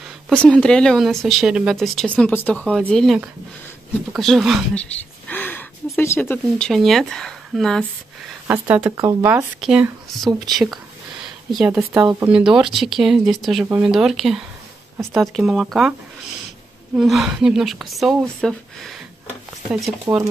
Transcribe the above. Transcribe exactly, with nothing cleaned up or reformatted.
Посмотрели, у нас вообще, ребята, если честно, пустой холодильник. Я покажу вам даже сейчас. У нас вообще тут ничего нет. У нас остаток колбаски, супчик. Я достала помидорчики. Здесь тоже помидорки. Остатки молока. Немножко соусов. Кстати, корм.